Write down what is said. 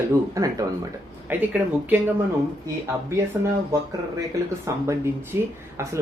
అని అంటాం అనమాట. అయితే ఇక్కడ ముఖ్యంగా మనం ఈ అభ్యసన వక్రరేఖలకు సంబంధించి అసలు